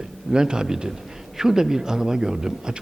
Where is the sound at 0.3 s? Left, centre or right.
Centre.